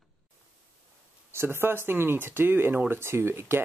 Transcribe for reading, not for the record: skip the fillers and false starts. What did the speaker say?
So the first thing you need to do in order to get